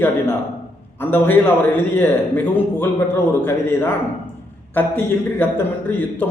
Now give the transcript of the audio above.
காட்டினார். அந்த வகையில் அவர் எழுதிய மிகவும் புகழ்பெற்ற ஒரு கவிதை தான் கத்தியின்றி ரத்தமின்றி யுத்தம்.